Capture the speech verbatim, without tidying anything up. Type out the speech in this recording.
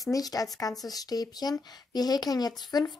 Nicht als ganzes Stäbchen. Wir häkeln jetzt fünf.